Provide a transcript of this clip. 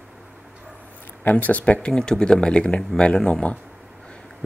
I am suspecting it to be the malignant melanoma.